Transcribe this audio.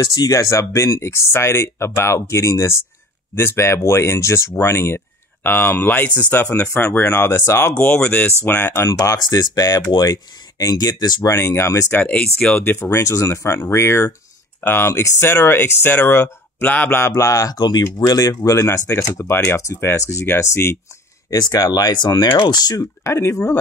To you guys, I've been excited about getting this bad boy and just running it. Lights and stuff in the front, rear, and all that. So I'll go over this when I unbox this bad boy and get this running. It's got 8 scale differentials in the front and rear, et cetera, et cetera, blah, blah, blah. Gonna be really, really nice. I think I took the body off too fast because you guys see it's got lights on there. Oh, shoot. I didn't even realize.